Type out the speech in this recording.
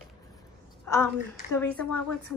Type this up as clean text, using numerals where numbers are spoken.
The reason why I went to